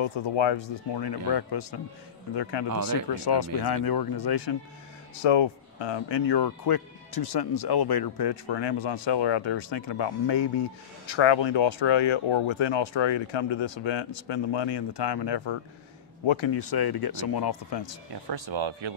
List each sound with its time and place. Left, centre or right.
0.0 s speech: left
5.2 s speech: left
11.1 s speech: left
16.3 s speech: left
16.6 s speech: left
18.3 s speech: right